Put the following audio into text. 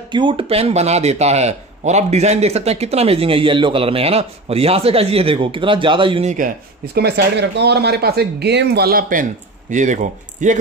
Cute pen बना देता है। और आप डिजाइन देख सकते हैं कितना अमेजिंग है, येलो कलर में है ना। और यहाँ से गाइस ये देखो कितना ज़्यादा यूनिक है। इसको मैं साइड में रखता हूँ। और हमारे पास एक गेम वाला पेन, ये देखो, ये एक